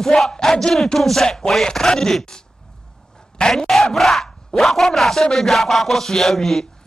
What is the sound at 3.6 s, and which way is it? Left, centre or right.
Speech, centre.